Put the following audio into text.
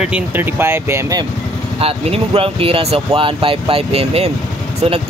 1335 mm at minimum ground clearance of 155 mm. So nag